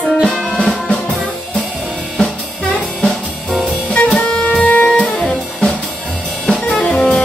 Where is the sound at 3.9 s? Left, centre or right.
Centre.